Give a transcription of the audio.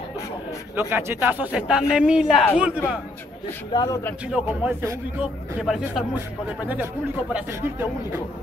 Los cachetazos están de mi lado. Última. De su lado, tranquilo como ese único, que pareces al músico, dependés del público para sentirte único.